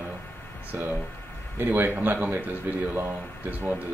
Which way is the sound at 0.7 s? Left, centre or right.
Right.